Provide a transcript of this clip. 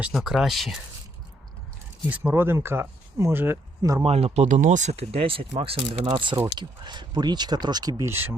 Значно краще. І смородинка може нормально плодоносити 10, максимум 12 років. Порічка трошки більше.